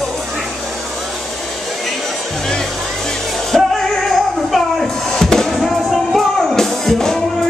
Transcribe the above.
Hey, everybody, let's have some fun. You only